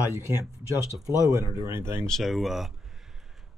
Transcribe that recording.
You can't adjust the flow in it or anything, so.